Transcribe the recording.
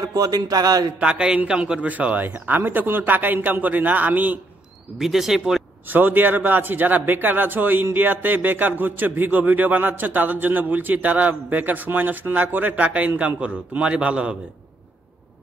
কদিন টাকা টাকা ইনকাম করবে সবাই? আমি তো কোনো টাকা ইনকাম করি না, আমি বিদেশেই পড়ে সৌদি আরবে আছি। যারা বেকার আছো, ইন্ডিয়াতে বেকার ঘুরছো, ভিগো ভিডিও বানাচ্ছ, তাদের জন্য বলছি, তারা বেকার সময় নষ্ট না করে টাকা ইনকাম করো, তোমারই ভালো হবে।